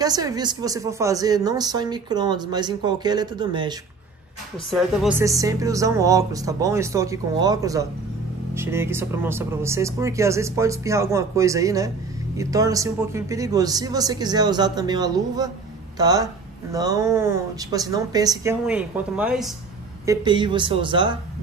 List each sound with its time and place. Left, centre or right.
0.0 s speech: centre
4.6 s a woman's voice: centre
5.2 s speech: centre
20.1 s speech: centre